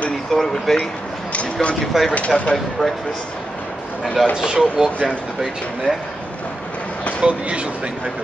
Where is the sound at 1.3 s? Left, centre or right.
Left.